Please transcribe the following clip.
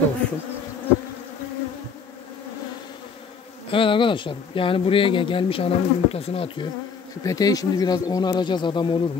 Olsun. Evet arkadaşlar, yani buraya gelmiş anamız yumurtasını atıyor. Şu peteği şimdi biraz onaracağız, adam olur mu?